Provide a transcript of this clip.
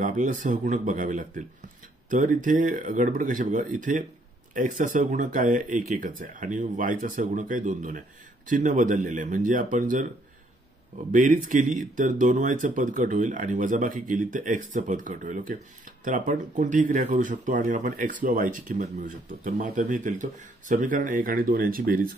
आपल्याला सहगुणक बघावे लागतील. तर इथे गडबड कशी बघा, इथे एक्सचा सहगुणक काय आहे, 1 1च आहे आणि वायचा सहगुणक आहे 2 2 आहे. चिन्ह बदललेलं आहे, म्हणजे आपण जर बेरीज केली तर 2 वायचं पद कट होईल आणि वजाबाकी केली तर एक्सचं पद कट होईल. ओके, तर आपण कोणतीही क्रिया करू शकतो आणि आपण एक्स किंवा वायची किंमत मिळवू शकतो. तर मग आता मी इथे लिहितो समीकरण 1 आणि 2 यांची बेरीज.